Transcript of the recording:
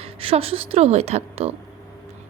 সশস্ত্র হয়ে থাকত।